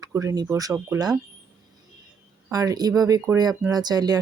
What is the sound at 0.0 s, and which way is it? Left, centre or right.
Speech, centre.